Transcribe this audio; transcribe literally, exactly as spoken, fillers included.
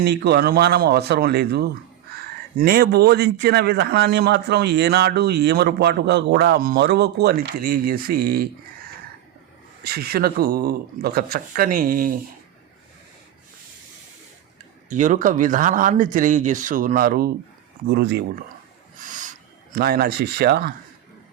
నీకు అనుమానం అవసరం లేదు. నే బోధించిన విధానాన్ని మాత్రం ఏనాడు ఏమరుపాటుగా కూడా మరువకు అని తెలియజేసి శిష్యునకు ఒక చక్కని ఎరుక విధానాన్ని తెలియజేస్తూ ఉన్నారు గురుదేవులు. నాయన శిష్య.